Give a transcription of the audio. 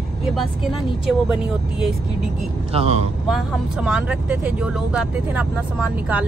ये बस के ना नीचे वो बनी होती है इसकी डिग्गी। हाँ। वहाँ हम सामान रखते थे, जो लोग आते थे ना अपना सामान निकाल।